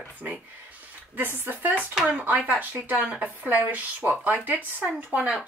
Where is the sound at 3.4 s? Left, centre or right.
Right.